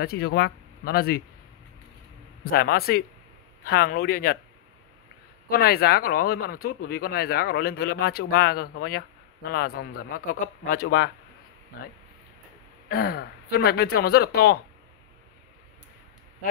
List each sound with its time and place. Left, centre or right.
0.0 s speech: left
2.5 s speech: left
5.5 s speech: left
12.8 s speech: left